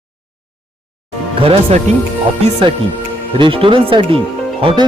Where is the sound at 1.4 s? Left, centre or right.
Right.